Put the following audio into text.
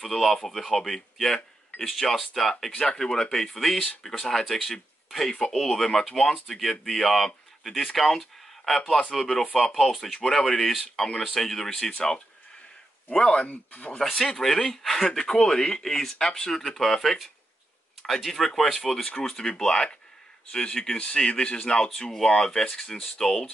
For the love of the hobby. Yeah, it's just exactly what I paid for these, because I had to actually pay for all of them at once to get the discount, plus a little bit of postage. Whatever it is, I'm gonna send you the receipts out. Well, and that's it really. The quality is absolutely perfect. I did request for the screws to be black. So as you can see, this is now two VESCs installed.